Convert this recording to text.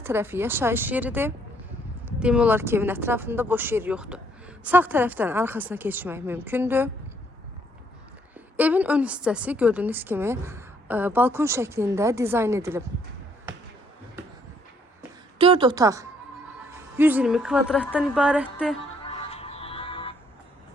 Tərəfi yaşayış yeridir. Demək olar ki, evin ətrafında boş yer yoxdur. Sağ tərəfdən arxasına keçmək mümkündür. Evin ön hissəsi gördüyünüz kimi balkon şəklində dizayn edilib. 4 otaq 120 kvadratdan ibarətdir.